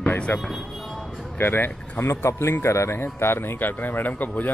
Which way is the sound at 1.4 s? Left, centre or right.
Left.